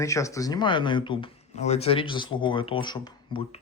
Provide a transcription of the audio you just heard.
Не часто знімаю на YouTube, але ця річ заслуговує того, щоб бути.